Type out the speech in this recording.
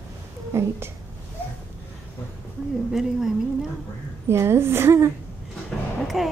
Right. Are you videoing me now? Yes. Okay.